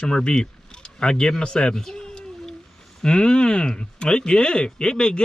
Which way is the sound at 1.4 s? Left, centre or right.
Left.